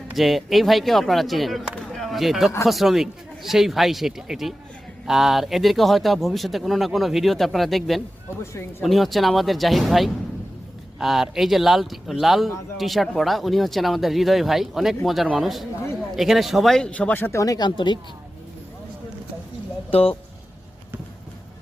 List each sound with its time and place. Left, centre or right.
0.2 s speech: centre
1.9 s a sound: centre
2.6 s speech: centre
16.9 s speech: centre
17.3 s speech: left
17.6 s speech: left